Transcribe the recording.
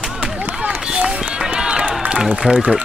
We'll take it.